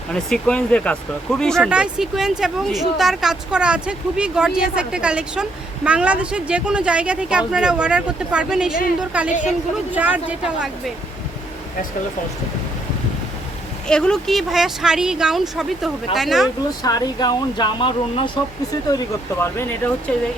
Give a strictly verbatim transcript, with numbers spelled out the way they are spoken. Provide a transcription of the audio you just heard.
মানে সিকোয়েন্স দিয়ে কাজ করা, খুবই সুন্দর। পুরোটাই সিকোয়েন্স এবং জি। সুতার কাজ করা আছে। খুবই গর্জিয়াস একটা কালেকশন। বাংলাদেশের যে কোনো জায়গা থেকে আপনারা অর্ডার করতে পারবেন এই সুন্দর কালেকশনগুলো, যার যেটা লাগবে। Ash colour ফলসটা। এগুলো কি ভাইয়া শাড়ি, গাউন সবই তো হবে, তাই না? আপু, এগুলো শাড়ি, গাউন, জামা, রন্না সব কিছুই তৈরি করতে পারবেন। এটা হচ্ছে।